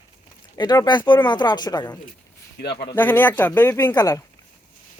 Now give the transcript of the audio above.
এটার প্রাইস পড়বে মাত্র 800 টাকা। দেখেন এই একটা baby pink colour.